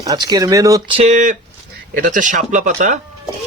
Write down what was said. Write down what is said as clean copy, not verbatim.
আজকের মেনু হচ্ছে, এটা হচ্ছে শাপলা পাতা।